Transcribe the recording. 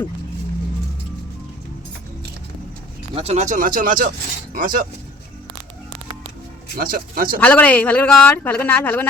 নাচো নাচো নাচো নাচো নাচো নাচো নাচো। ভালো করে, ভালো করে কর, ভালো করে নাচ, ভালো করে।